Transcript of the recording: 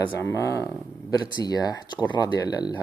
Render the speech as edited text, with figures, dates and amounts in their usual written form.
زعما بارتياح، تكون راضي على.